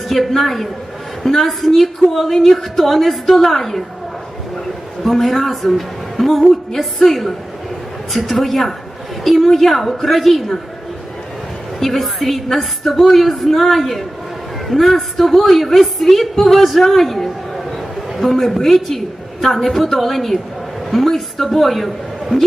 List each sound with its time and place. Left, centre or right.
0.1 s a woman's voice: centre
5.0 s a woman's voice: centre
11.8 s a woman's voice: centre